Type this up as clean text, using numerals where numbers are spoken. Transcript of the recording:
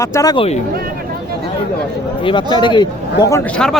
বাচ্চাটা কই? এই বাচ্চা এটা কি কখন সার?